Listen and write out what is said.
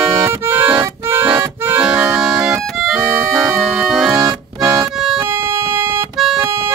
(no speech)